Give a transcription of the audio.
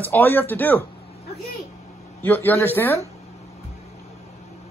That's all you have to do. Okay. You understand?